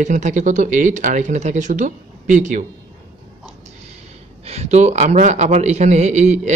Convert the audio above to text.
এখানে থাকে কত 8, আর এখানে থাকে শুধু পি কিউব। তো আমরা আবার এখানে এই